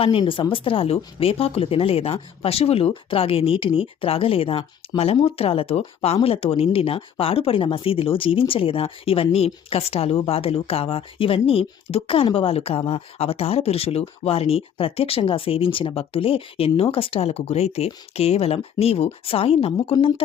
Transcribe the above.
12 సంవత్సరాలు వేపాకులు తినలేదా? పశువులు త్రాగే నీటిని త్రాగలేదా? మలమూత్రాలతో పాములతో నిండిన పాడుపడిన మసీదులో జీవించలేదా? ఇవన్నీ కష్టాలు బాధలు కావా? ఇవన్నీ దుఃఖ అనుభవాలు కావా? అవతార పురుషులు వారిని ప్రత్యక్షంగా సేవించిన భక్తులే ఎన్నో కష్టాలకు గురైతే కేవలం నీవు సాయి నమ్ముకున్నంత.